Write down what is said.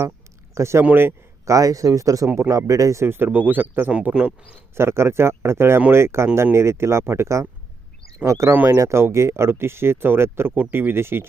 कशामुळे काय सविस्तर संपूर्ण अपडेट आहे, सविस्तर बघू शकता. संपूर्ण सरकारच्या अडथळ्यामुळे कांदा निर्यातीला फटका. 11 महिन्यात अवघे 3874 कोटी विदेशी.